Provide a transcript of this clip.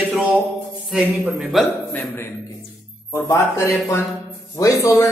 Through semi permeable membrane के। और बात करें अपन वही सॉल्वेंट।